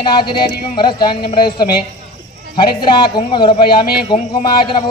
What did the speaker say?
నాచిరేర్యం వరశ్చాన్యం రయస్వమే హరిద్రా కుంకుమ దురపయామి కుంకుమాచన.